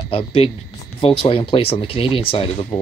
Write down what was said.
A big Volkswagen place on the Canadian side of the